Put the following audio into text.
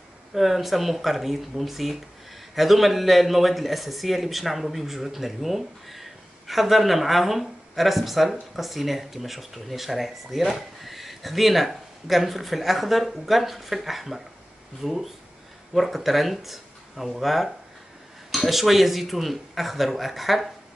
نسموه قرنيط بومسيك. هذوما المواد الأساسية اللي باش نعملوا بيه وجبتنا اليوم. حضرنا معاهم راس بصل قصيناه كما شفتوا هنا شرايح صغيرة، خذينا قرن فلفل أخضر وقرن فلفل أحمر زوز، ورقة رند أو غار، شوية زيتون أخضر وأكحل.